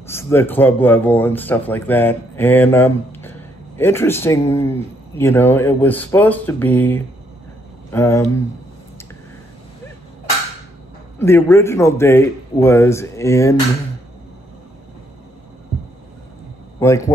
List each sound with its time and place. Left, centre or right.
0.0 s speech: centre
11.1 s speech: centre
16.8 s speech: centre